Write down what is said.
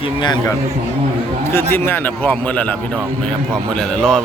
ทีมงานก็ คือทีมงานน่ะพร้อมหมดแล้วล่ะพี่น้องนะครับพร้อมหมดแล้วล่ะรอ